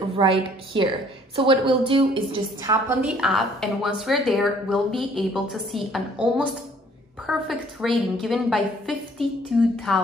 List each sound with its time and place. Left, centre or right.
0.2 s a woman's voice: centre